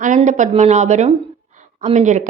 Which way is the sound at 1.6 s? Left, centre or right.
Right.